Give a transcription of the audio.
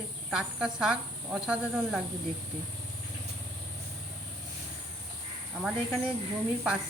টাটকা শাক অসাধারণ লাগছে দেখতে। আমাদের এখানে জমির পাশে।